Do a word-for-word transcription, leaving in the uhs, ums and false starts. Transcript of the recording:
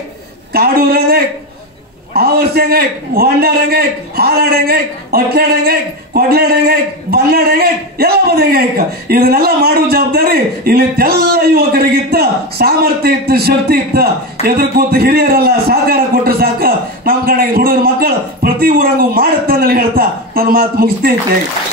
ಕಾಡೂರಂಗ, ಆ ವರ್ಷ ಹೆಂಗೈಕ್, ಹೊಂಡಾರಂಗೈಕ್, ಹಾಲಾಡಂಗೈಕ್, ಅಟ್ಲಾಡಂಗೈಕ್, ಕೊಡ್ಲಾಡಂಗೈಕ್, ಬಲ್ಲಾಡಂಗೈಕ್, ಎಲ್ಲ ಬದಂಗೈಕ್. ಇದನ್ನೆಲ್ಲ ಮಾಡುವ ಜವಾಬ್ದಾರಿ ಇಲ್ಲಿ ಎಲ್ಲ ಯುವಕರಿಗಿತ್ತ, ಸಾಮರ್ಥ್ಯ ಇತ್ತು, ಶಕ್ತಿ ಇತ್ತ. ಎದುರು ಕೂತು ಹಿರಿಯರೆಲ್ಲ ಸಹಕಾರ ಕೊಟ್ಟರೆ ಸಾಕ, ನಮ್ಮ ಕಡೆ ಹುಡುಗರ ಮಕ್ಕಳು ಪ್ರತಿ ಊರಂಗು ಮಾಡುತ್ತಂದೇಳಿ ಹೇಳ್ತಾ ನನ್ನ ಮಾತು ಮುಗಿಸ್ತೇನೆ.